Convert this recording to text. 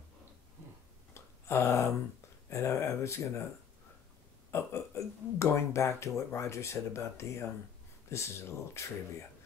And I was going to, going back to what Roger said about the, this is a little trivia.